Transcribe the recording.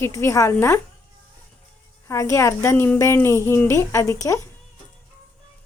ಇಟ್ವಿ ಹಾಲನ್ನ. ಹಾಗೆ ಅರ್ಧ ನಿಂಬೆಹಣ್ಣು ಹಿಂಡಿ ಅದಕ್ಕೆ.